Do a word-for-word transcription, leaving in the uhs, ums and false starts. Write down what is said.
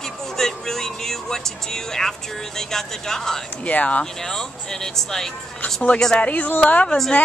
People that really knew what to do after they got the dog. Yeah. You know? And it's like, you just Look at that. He's loving that.